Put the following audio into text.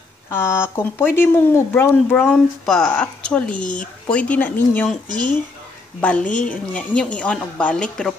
Kung pwede mong mo brown brown pa, actually pwede na ninyong i-bali, inyong i-on og balik, pero.